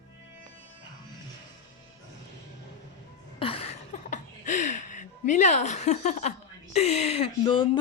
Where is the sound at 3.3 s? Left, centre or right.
Left.